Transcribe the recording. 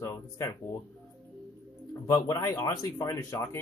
So it's kind of cool. But what I honestly find is shocking.